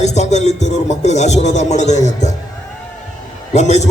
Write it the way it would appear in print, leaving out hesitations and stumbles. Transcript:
ಸ್ಥಾನದಲ್ಲಿ ನಿಂತಿರೋರು ಮಕ್ಕಳಿಗೆ ಆಶೀರ್ವಾದ ಮಾಡೋದೇ ಅಂತ ನಮ್ಮ.